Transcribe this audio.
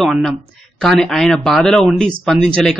అన్నాం. కానీ ఆయన బాధలో ఉండి స్పందించలేక.